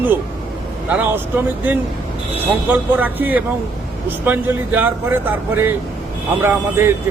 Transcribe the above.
তারা অষ্টমীর দিন সংকল্প রাখি এবং পুষ্পাঞ্জলি দেওয়ার পরে তারপরে আমরা আমাদের যে